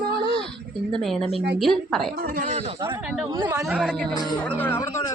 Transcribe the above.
എന്ന് വേണമെങ്കിൽ പറയാം.